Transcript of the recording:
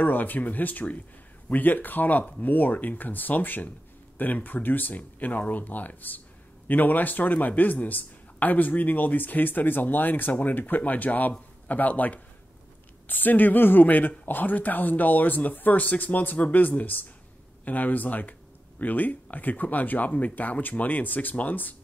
Era of human history, we get caught up more in consumption than in producing in our own lives. You know, when I started my business, I was reading all these case studies online because I wanted to quit my job about like Cindy Lou Who made $100,000 in the first 6 months of her business. And I was like, really? I could quit my job and make that much money in 6 months?